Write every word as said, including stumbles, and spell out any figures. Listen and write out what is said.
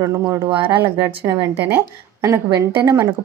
రెండు మూడు వారాలు గడిచిన వెంటనే మనకు వెంటనే మనకు.